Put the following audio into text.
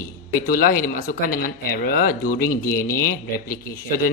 Itulah yang dimaksudkan dengan error during DNA replication. So the